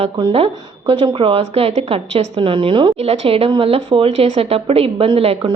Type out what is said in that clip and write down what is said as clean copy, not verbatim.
కాకుండా కొంచెం క్రాస్గా అయితే కట్ చేస్తున్నాను నేను. ఇలా చేయడం వల్ల ఫోల్డ్ చేసేటప్పుడు ఇబ్బంది లేకుండా.